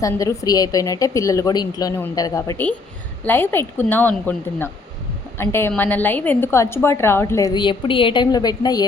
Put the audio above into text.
అందరూ ఫ్రీ అయిపోయినట్టే, పిల్లలు కూడా ఇంట్లోనే ఉంటారు కాబట్టి లైవ్ పెట్టుకుందాం అనుకుంటున్నా. అంటే మన లైవ్ ఎందుకు అచ్చుబాటు రావట్లేదు, ఎప్పుడు ఏ టైంలో పెట్టినా.